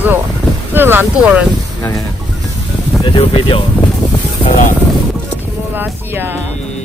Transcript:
这是懒惰人。你看，看，那就飞掉了。好了。全部垃圾啊！